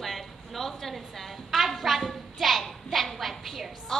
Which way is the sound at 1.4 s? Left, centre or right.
Centre.